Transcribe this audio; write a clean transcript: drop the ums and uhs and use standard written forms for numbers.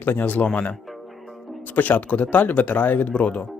Кріплення зломане. Спочатку деталь витираю від бруду.